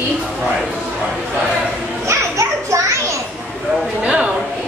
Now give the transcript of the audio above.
Yeah, they're giant. I know.